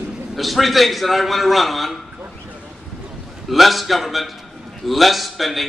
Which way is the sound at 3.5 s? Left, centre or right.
Centre.